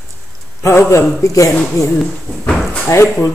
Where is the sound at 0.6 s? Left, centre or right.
Left.